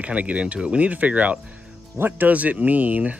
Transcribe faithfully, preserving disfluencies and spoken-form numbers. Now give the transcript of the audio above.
Kind of get into it, we need to figure out, what does it mean